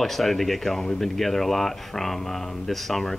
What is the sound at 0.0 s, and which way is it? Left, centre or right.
Speech, centre.